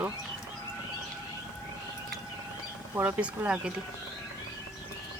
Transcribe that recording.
বড় পিসগুলো আগে দিই।